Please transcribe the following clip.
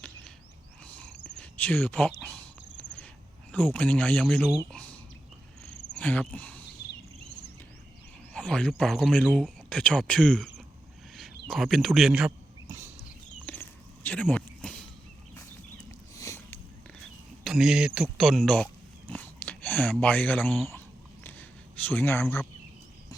ชื่อเพราะ ลูกเป็นยังไงยังไม่รู้ นะครับ อร่อยหรือเปล่าก็ไม่รู้ แต่ชอบชื่อ ขอเป็นทุเรียนครับ ใช้ได้หมด ตอนนี้ทุกต้นดอก ใบกำลัง สวยงามครับ